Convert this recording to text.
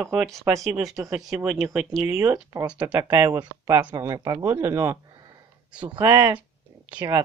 Хоть спасибо, что хоть сегодня хоть не льет, просто такая вот пасмурная погода, но сухая. Вчера.